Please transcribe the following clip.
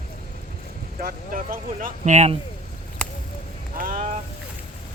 จอดฟังพุ่นเนาะ แมน อ่า